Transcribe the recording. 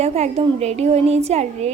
দেখো একদম রেডি হয়ে নিয়েছি। আর